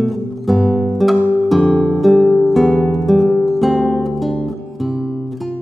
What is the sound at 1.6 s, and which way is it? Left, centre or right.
Music, centre.